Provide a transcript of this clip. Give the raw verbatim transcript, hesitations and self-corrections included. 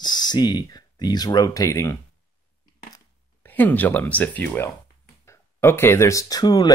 See these rotating pendulums, if you will. Okay, there's two.